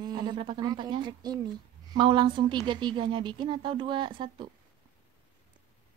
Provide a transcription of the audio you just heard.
Ada berapa kali lipatnya? Pakai trik ini. Mau langsung tiga-tiganya bikin atau dua satu?